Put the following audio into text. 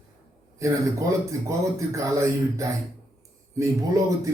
எனது கோபத்திற்கு ஆளாகிவிட்டாய். நீ பூலோகத்தில்.